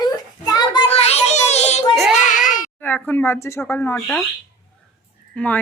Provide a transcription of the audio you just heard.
এখন বাজছে সকাল 9টা। মা।